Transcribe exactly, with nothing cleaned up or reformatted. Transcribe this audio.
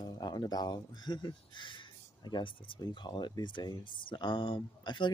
Out and about. I guess that's what you call it these days. Um, I feel like